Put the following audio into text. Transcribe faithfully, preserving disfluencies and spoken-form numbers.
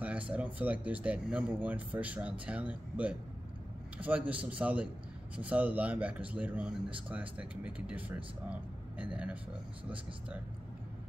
Class. I don't feel like there's that number one first round talent, but I feel like there's some solid, some solid linebackers later on in this class that can make a difference um, in the N F L. So let's get started.